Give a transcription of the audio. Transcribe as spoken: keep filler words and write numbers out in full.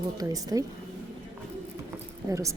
Золотистий.